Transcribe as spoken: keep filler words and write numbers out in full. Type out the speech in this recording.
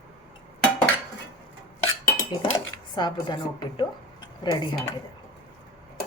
ಈಗ ಸಾಬುದಾನ ಉಪ್ಪಿಟ್ಟು ರೆಡಿ ಆಗಿದೆ.